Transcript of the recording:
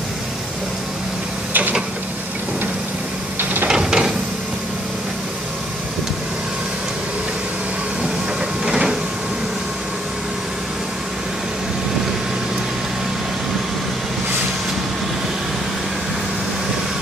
(no speech)